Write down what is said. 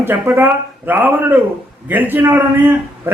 చెప్పగా రావణుడు గెలిచినాడని.